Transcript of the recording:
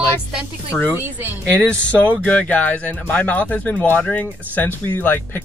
Like aesthetically fruit. Pleasing. It is so good, guys, and my mouth has been watering since we like picked